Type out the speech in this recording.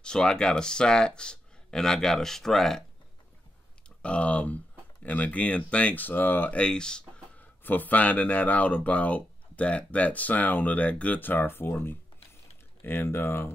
So I got a sax and I got a Strat. And again, thanks, Ace, for finding that out about that sound of that guitar for me. And